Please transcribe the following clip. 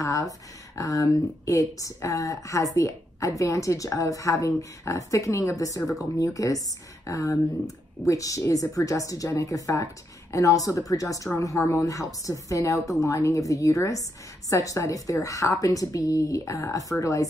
Have. It has the advantage of having a thickening of the cervical mucus, which is a progestogenic effect. And also the progesterone hormone helps to thin out the lining of the uterus such that if there happened to be a fertilization